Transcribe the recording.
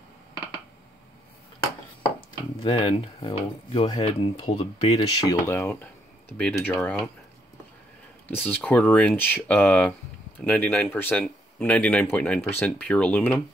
And then I'll go ahead and pull the beta shield out, the beta jar out. This is quarter inch, 99.9% pure aluminum.